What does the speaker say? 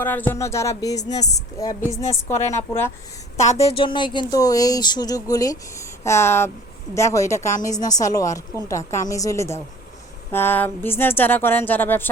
করার জন্য যারা বিজনেস বিজনেস করেন আপুরা, তাদের জন্যই কিন্তু এই সুযোগগুলি। দেখো এটা কামিজ না সালোয়ার, কোনটা? কামিজ হইলে দাও। বিজনেস যারা করেন, যারা ব্যবসা।